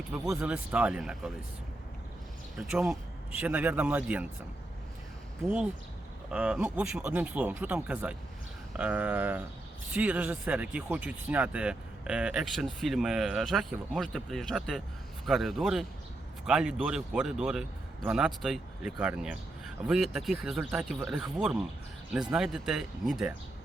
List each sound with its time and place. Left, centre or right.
0.1 s speech: centre
2.6 s speech: centre
5.5 s speech: centre